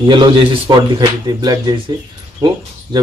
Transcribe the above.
Yellow जैसे spot दिखाई देते हैं, ब्लैक जैसे, वो जब।